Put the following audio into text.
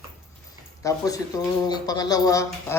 Tapos itong pangalawa,